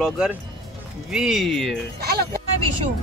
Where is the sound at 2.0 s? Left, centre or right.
Right.